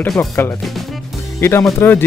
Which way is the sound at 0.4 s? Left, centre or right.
Left.